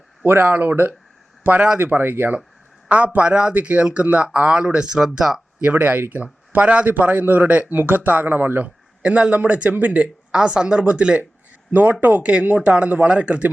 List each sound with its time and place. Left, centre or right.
0.3 s speech: right
2.9 s speech: right; by 5.4 s centre
5.7 s speech: right
10.3 s speech: centre
11.7 s speech: right
12.2 s speech: right